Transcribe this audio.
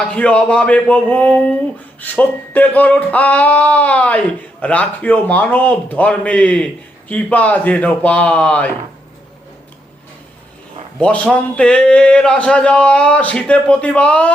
রাখিও অভাবে প্রভু সত্যে করো ঠাই, রাখিও মানব ধর্মে কৃপা যেন পাই। বসন্তের আসা যাওয়া শীতে প্রতিবাদ।